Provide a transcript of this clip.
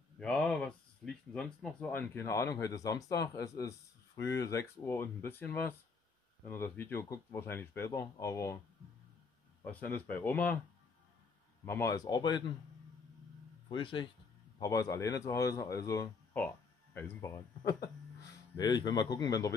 Ja, was liegt denn sonst noch so an? Keine Ahnung, heute ist Samstag, es ist früh 6 Uhr und ein bisschen was. Wenn ihr das Video guckt, wahrscheinlich später, aber was denn ist bei Oma? Mama ist arbeiten, Frühschicht, Papa ist alleine zu Hause, also, ha, Eisenbahn. Nee, ich will mal gucken, wenn der